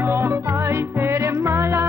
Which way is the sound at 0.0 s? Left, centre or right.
Right.